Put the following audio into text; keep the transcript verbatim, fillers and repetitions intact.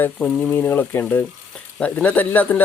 കുഞ്ഞു മീനുകളൊക്കെ ഉണ്ട്. ഇതിനകത്ത് എല്ലാത്തിന്റെ.